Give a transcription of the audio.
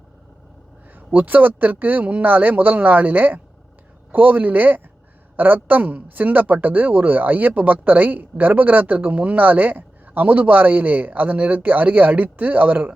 உற்சவத்திற்கு முன்னாலே முதல் நாளிலே கோவிலிலே ரத்தம் சிந்தப்பட்டது. ஒரு ஐயப்ப பக்தரை கர்ப்பகிரகத்திற்கு முன்னாலே அமுதுபாறையிலே அதன் அருகே அடித்து அவர்